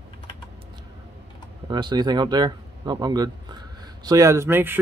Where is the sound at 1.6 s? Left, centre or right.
Centre.